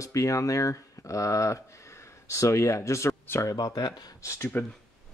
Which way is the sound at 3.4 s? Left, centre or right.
Left.